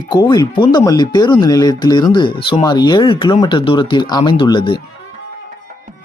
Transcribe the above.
இக்கோவில் பூந்தமல்லி பேருந்து நிலையத்திலிருந்து சுமார் 7 கிலோமீட்டர் தூரத்தில் அமைந்துள்ளது.